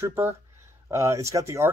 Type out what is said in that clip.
Trooper. It's got the